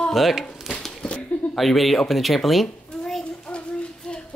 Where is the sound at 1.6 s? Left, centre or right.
Centre.